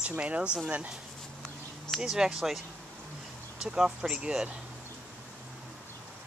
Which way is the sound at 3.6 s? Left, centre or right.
Centre.